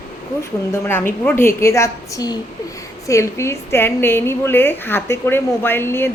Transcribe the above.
খুব সুন্দর, মানে আমি পুরো ঢেকে যাচ্ছি, সেলফি স্ট্যান্ড নেইনি বলে হাতে করে মোবাইল নিয়ে।